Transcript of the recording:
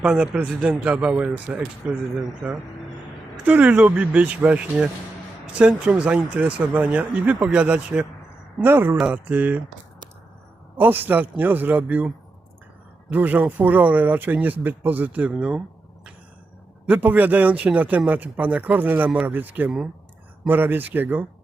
Pana prezydenta Wałęsę, eksprezydenta, który lubi być właśnie w centrum zainteresowania i wypowiadać się na różne tematy. Ostatnio zrobił dużą furorę, raczej niezbyt pozytywną, wypowiadając się na temat pana Kornela Morawieckiego.